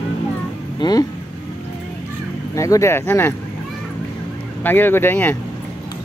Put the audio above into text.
Naik kuda sana. Panggil kudanya.